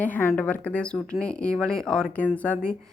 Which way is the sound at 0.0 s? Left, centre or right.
Left.